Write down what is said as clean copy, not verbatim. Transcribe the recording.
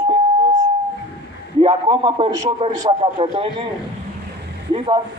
Σπίτι τους. Οι ακόμα περισσότεροι σακατεμένοι ήταν.